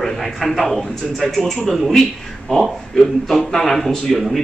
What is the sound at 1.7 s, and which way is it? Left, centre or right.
A man's voice, centre.